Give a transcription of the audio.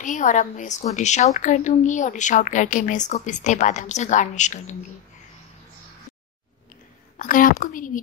है। और अब मैं इसको डिश आउट कर दूंगी और डिश आउट करके मैं इसको पिस्ते बादाम से गार्निश कर दूंगी। अगर आपको मेरी।